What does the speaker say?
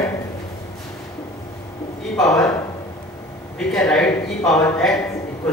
E power, we can write e power x equals.